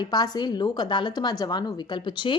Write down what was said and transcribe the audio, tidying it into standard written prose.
પાસે લોક અદાલતમાં જવાનો વિકલ્પ છે.